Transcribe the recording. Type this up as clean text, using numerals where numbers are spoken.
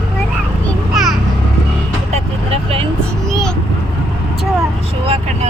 ಊಟ ತಿಂದ್ರ friends? Shoe ಹಾಕೊಂಡು.